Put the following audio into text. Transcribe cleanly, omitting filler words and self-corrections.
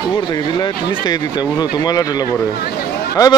উপর থেকে দিলে একটু নিচ থেকে দিতে, উপরে তো ময়লা টয়লা পড়ে।